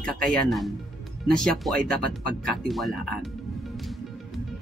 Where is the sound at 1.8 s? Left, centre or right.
Right.